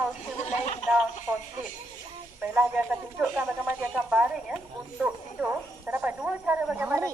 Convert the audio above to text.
She will lay down for sleep. Baiklah, dia akan tunjukkan bagaimana dia akan baring ya untuk tidur. Terdapat dua cara bagaimana.